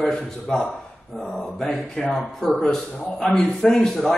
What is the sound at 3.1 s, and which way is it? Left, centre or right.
A man's voice, centre.